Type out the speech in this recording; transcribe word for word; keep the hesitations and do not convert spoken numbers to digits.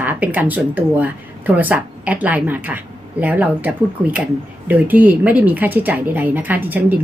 เป็นการส่วนตัวโทรศัพท์ add ไลน์มาค่ะ แล้วเราจะพูดคุยกันโดยที่ไม่ได้มีค่าใช้จ่ายใดๆนะคะดิฉันยิน